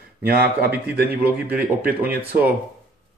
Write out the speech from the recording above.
Nějak, aby ty denní vlogy byly opět o něco.